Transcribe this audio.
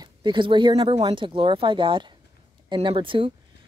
Because we're here, number one, to glorify God. And number two,